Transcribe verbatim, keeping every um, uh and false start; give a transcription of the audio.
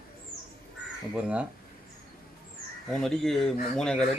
இங்க பாருங்க, மூணு அடிக்கு மூ- மூணே கால் அடி.